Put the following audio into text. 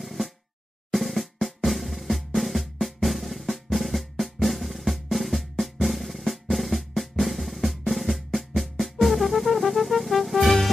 (no speech)